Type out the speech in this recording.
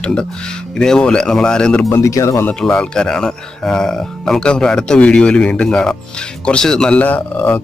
ഇതേപോലെ നമ്മളാരെയും നിർബന്ധിക്കാതെ വന്നിട്ടുള്ള ആൾക്കാരാണ്. നമുക്ക് ഒരു അടുത്ത വീഡിയോയിൽ വീണ്ടും കാണാം. കുറച്ച് നല്ല.